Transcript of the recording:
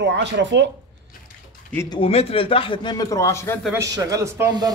و10 فوق ومتر لتحت، 2 متر و10. انت ماشي شغال standard.